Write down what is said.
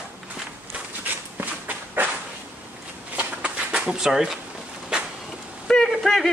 Oops, sorry. Piggy, piggy.